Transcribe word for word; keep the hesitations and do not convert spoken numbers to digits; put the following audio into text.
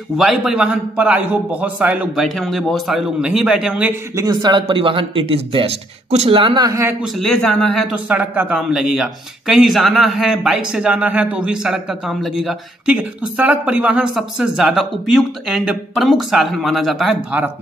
वायु परिवहन पर I hope बहुत सारे लोग बैठे होंगे, बहुत सारे लोग नहीं बैठे होंगे, लेकिन सड़क परिवहन it is best. कुछ लाना है, कुछ ले जाना है तो सड़क का काम लगेगा, कहीं जाना है बाइक से जाना है तो भी सड़क का काम लगेगा, ठीक है। तो सड़क परिवहन सबसे ज्यादा उपयुक्त एंड प्रमुख साधन माना जाता है भारत में।